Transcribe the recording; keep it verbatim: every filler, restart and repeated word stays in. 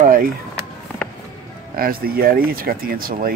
As the Yeti, it's got the insulation.